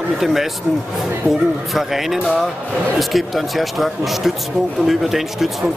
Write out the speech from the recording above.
Mit den meisten Bogenvereinen auch. Es gibt einen sehr starken Stützpunkt und über den Stützpunkt